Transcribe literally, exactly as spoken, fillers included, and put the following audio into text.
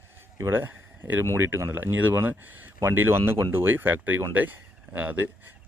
ഇവിടെ ഇത് മൂടിയിട്ട് കണ്ടില്ല. ഇനി ഇത് വേണം വണ്ടിയിൽ വന്ന് കൊണ്ടുപോയി ഫാക്ടറി കൊണ്ടുപോയി അത്.